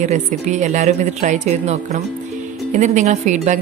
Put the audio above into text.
Recipe. എല്ലാവരും ഇത് try ചെയ്ത് നോക്കണം. എന്നിട്ട് നിങ്ങളെ ഫീഡ്ബാക്ക്.